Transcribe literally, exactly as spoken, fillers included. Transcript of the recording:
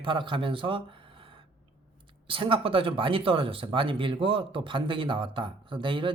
하락하면서 생각보다 좀 많이 떨어졌어요. 많이 밀고 또 반등이 나왔다. 그래서 내일은